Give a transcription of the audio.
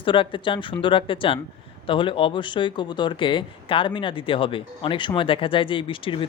রাখতে চান, সুন্দর রাখতে চান, তাহলে অবশ্যই কবুতরকে কার্মিনা দিতে হবে। অনেক সময় দেখা যায় যে এই বৃষ্টির ভিতর।